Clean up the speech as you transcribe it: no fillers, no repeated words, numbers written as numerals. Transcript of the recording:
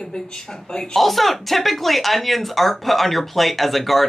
A big chunk bite. Also, typically onions aren't put on your plate as a garnish.